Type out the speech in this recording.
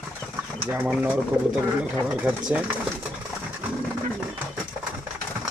যে আমার নর কবুতরগুলো খাবার খাচ্ছে।